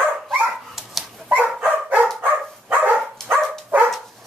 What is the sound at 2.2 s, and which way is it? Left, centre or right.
Dog, right.